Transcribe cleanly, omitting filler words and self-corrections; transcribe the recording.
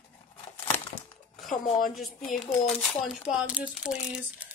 Come on, just be a golden SpongeBob, just please.